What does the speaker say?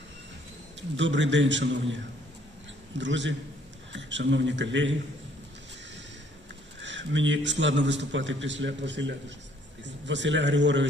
Добрий день, шановні друзі, шановні колеги. Мені складно виступати після Василя Григоровича.